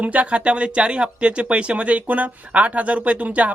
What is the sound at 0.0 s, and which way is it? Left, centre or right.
A man's voice, right.